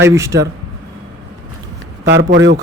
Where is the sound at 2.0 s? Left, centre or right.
Right.